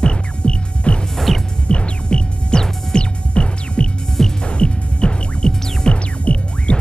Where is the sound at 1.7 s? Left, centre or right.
Left.